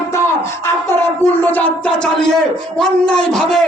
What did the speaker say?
আপনারা বুলডোজারটা চালিয়ে অন্যায়ভাবে।